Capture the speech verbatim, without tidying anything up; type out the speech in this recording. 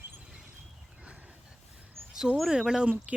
சோறு எவ்வளவு முக்கியம்.